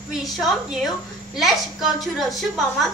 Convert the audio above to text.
We showed you. Let's go to the supermarket.